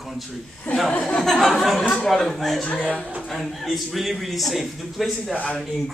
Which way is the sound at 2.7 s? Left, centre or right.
Left.